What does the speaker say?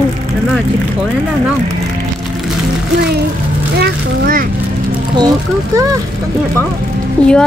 Nó chỉ khổ nó nó. Mày là khổ à? Khổ cứ cứ. Bỏ.